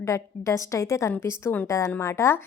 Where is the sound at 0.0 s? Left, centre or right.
Left.